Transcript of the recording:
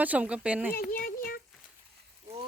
ผสมก็เป็นเนี่ย เฮียเฮียเฮีย